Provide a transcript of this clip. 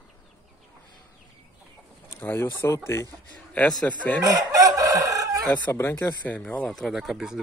Aí eu soltei. Essa é fêmea. Essa branca é fêmea. Olha lá atrás da cabeça do